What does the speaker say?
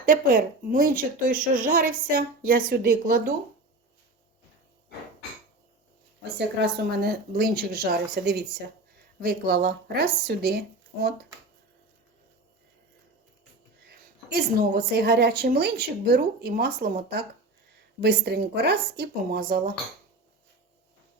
Тепер млинчик той, що жарився, я сюди кладу. Ось якраз у мене блинчик жарився, дивіться, виклала раз сюди, от. І знову цей гарячий млинчик беру і маслом отак бистренько раз і помазала.